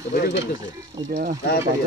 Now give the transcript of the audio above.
এটা।